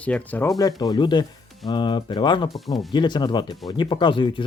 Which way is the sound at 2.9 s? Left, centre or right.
Centre.